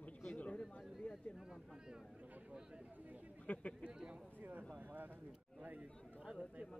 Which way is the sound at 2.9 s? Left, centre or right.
Right.